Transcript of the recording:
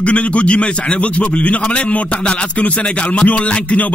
Nañu ko Guy Marius Sagna. Vox Populi di ñu xamale moo tax daal askanu Sénégal ma ñoo lànk ñëw.